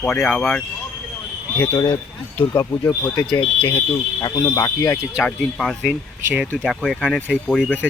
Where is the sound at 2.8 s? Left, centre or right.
Left.